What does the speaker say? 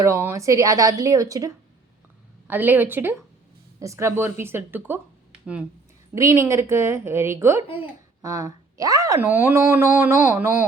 சரி, அதை அதுலேயே வச்சுடு, அதுலேயே வச்சுடு. ஸ்க்ரப் ஒரு பீஸ் எடுத்துக்கோ. ம், க்ரீன் எங்கே இருக்குது? Very good. Ah, yeah, no no no no no.